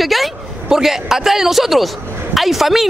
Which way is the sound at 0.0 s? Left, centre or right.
Centre.